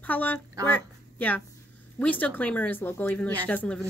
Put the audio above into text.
Paula, where? Yeah. We still claim her as local, even though she doesn't live in